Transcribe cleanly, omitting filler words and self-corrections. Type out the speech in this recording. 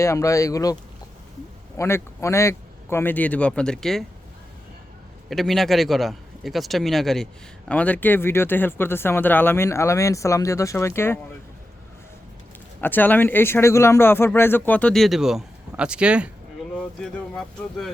আমরা এগুলো অনেক অনেক কমে দিয়ে দেবো আপনাদেরকে। এটা মিনাকারি করা, এই কাজটা মিনাকারি। আমাদেরকে ভিডিওতে হেল্প করতেছে আমাদের আলামিন। আলামিন, সালাম দিয়ে দাও সবাইকে। আচ্ছা আলামিন, এই শাড়িগুলো আমরা অফার প্রাইসে কত দিয়ে দেবো আজকে? এগুলো দিয়ে দেবো মাত্র।